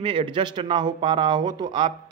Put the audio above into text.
में एडजस्ट ना हो पा रहा हो तो आप।